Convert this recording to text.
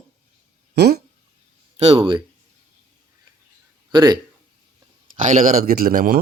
हं? होय बाबा, अरे आईला घरात घेतलं नाही म्हणून.